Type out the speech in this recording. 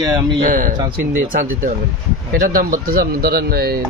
হ্যাঁ, পিন দিয়ে চার্জ দিতে পারবেন। এটার দাম পড়তেছে আপনি ধরেন।